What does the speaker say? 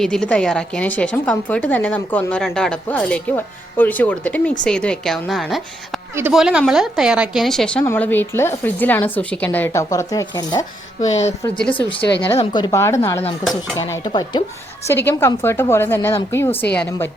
രീതിയിൽ തയ്യാറാക്കിയതിന് ശേഷം കംഫർട്ട് തന്നെ നമുക്ക് ഒന്നോ രണ്ടോ അടപ്പ് അതിലേക്ക് ഒഴിച്ചു കൊടുത്തിട്ട് മിക്സ് ചെയ്ത് വെക്കാവുന്നതാണ്. ഇതുപോലെ നമ്മൾ തയ്യാറാക്കിയതിന് ശേഷം നമ്മൾ വീട്ടിൽ ഫ്രിഡ്ജിലാണ് സൂക്ഷിക്കേണ്ടത് കേട്ടോ, പുറത്ത് വെക്കേണ്ടത്. ഫ്രിഡ്ജിൽ സൂക്ഷിച്ചു കഴിഞ്ഞാൽ നമുക്ക് ഒരുപാട് നാൾ നമുക്ക് സൂക്ഷിക്കാനായിട്ട് പറ്റും. ശരിക്കും കംഫർട്ട് പോലെ തന്നെ നമുക്ക് യൂസ് ചെയ്യാനും പറ്റും.